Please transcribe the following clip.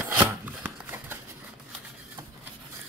Find.